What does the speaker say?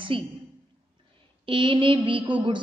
C. A ने B को goods.